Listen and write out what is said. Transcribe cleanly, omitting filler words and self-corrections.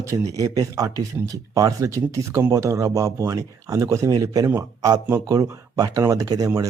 వచ్చింది ఏపీఎస్ఆర్టీసీ నుంచి పార్సల్ వచ్చింది, తీసుకొని పోతాం రా బాబు అని. అందుకోసం వెళ్ళిపోయాను ఆత్మకూరు బస్టాండ్ వద్దకైతే.